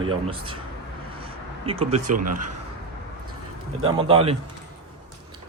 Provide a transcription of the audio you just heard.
Наявності. І кондиціонер. Йдемо далі.